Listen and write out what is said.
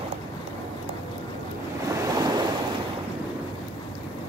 (no speech)